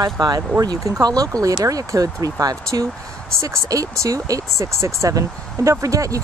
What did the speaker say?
55, or you can call locally at area code 352-682-8667. And don't forget, you